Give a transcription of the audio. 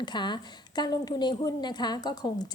คะ การลงทุนในหุ้นนะคะก็คง